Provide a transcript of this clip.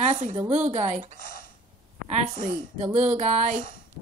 Ashley, the little guy. Ashley, the little guy.